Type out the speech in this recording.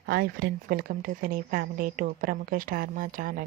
Hi friends, welcome to Cine Family 2. ప్రముఖ star మా channel.